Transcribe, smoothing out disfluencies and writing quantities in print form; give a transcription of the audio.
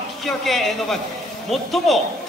引き分けの場合、最も。